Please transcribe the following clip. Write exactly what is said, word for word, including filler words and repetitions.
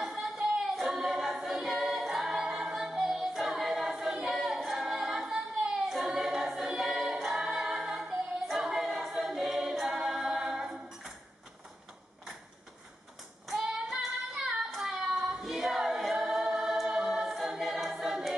Sondela, sondela. Sondela, sondela. Sondela, sondela. Sondela, sondela. Iyo, iyo. Sondela, sondela.